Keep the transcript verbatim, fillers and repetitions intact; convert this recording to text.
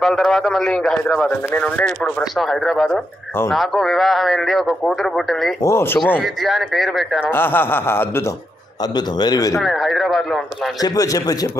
తర్వాత మళ్ళీ ఇంకా హైదరాబాద్ అండి. నేను ఉండేది ఇప్పుడు ప్రస్తుతం హైదరాబాద్. నాకు వివాహం అయింది, ఒక కూతురు పుట్టింది. ఓ శుభం. విద్య అని పేరు పెట్టాను. ఆహాహా, అద్భుతం అద్భుతం, వెరీ వెరీ. నేను హైదరాబాద్ లో ఉంటున్నాను. చెప్పు చెప్పు చెప్పు.